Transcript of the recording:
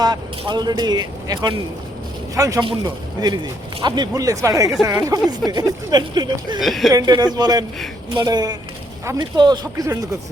Already এখন স্বয়ংসম্পূর্ণ নিজে নিজে। আপনি ফুল এক্সপার্ট হয়ে গেছেন। মেনটেনেন্স বলেন, মানে আপনি তো সব কিছু হ্যান্ডেল করছেন।